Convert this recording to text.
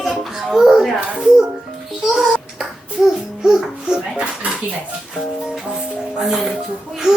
그래, 알았어. 왜? 인기가 있었다. 아니, 저 호이.